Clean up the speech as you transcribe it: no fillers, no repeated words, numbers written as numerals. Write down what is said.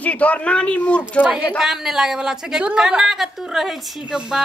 छी तोहर नानी मूर्ख छौ। काम नै लागे वाला छै के केना के तू रहै छी के।